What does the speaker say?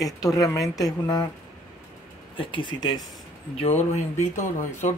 Esto realmente es una exquisitez. Yo los invito, los exhorto.